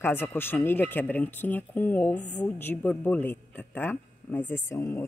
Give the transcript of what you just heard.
Caso a cochonilha, que é branquinha, com ovo de borboleta, tá? Mas esse é um